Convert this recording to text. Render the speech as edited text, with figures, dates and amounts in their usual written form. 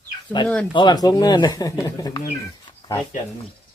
สูงเนิน อ๋อบ้านสูงเนิน นี่มันสูงเนิน ครับ ยายจันทร์